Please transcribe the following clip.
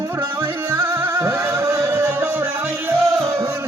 రామయ్యా.